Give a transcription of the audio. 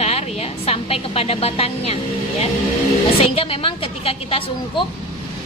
Ya, sampai kepada batangnya ya. Sehingga memang ketika kita sungkup,